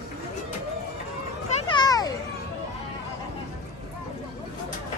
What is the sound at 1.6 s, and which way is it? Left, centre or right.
Children playing, centre.